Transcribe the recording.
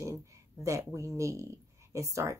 That we need and start